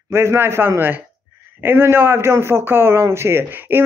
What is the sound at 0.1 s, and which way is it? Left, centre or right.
A man's voice, right.